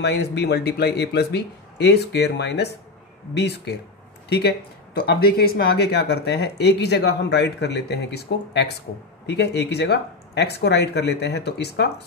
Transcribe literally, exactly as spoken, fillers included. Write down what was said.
Minus b multiply a plus b, a square minus b square, ठीक है। तो अब देखिए इसमें आगे क्या करते हैं, ए की जगह हम राइट कर लेते हैं किसको, एक्स को, ठीक है, ए की जगह एक्स को राइट कर लेते हैं, तो इसका।